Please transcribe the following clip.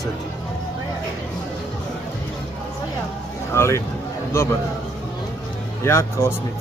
Ali dobar. Jaka osmica.